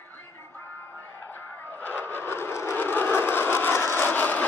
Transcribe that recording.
(no speech)